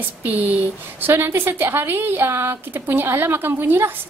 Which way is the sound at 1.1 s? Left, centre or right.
Right.